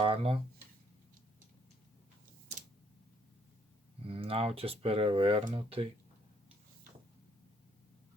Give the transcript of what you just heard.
Наутіс перевернутий.